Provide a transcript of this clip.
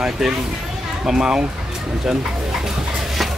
ហើយពេល1ម៉ោងអញ្ចឹង។